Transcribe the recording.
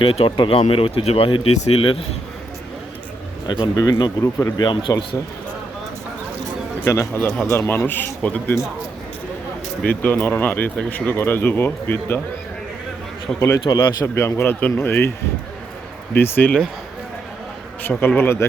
চট্টগ্রামের ঐতিহ্যবাহী ডিসিএলের এখন বিভিন্ন গ্রুপের ব্যায়াম চলছে। এখানে হাজার হাজার মানুষ প্রতিদিন, বৃদ্ধ নরনারী থেকে শুরু করে যুব বৃদ্ধা সকলেই চলে আসে ব্যায়াম করার জন্য এই ডিসিএলে। সকালবেলা।